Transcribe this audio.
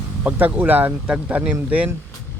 Pag tag-ulan, tagtanim din.